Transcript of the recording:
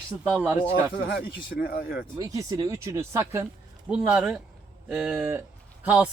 Dalları O artı, çıkartıyorsun. ha, ikisini evet. Bu ikisini, üçünü sakın bunları kalsın.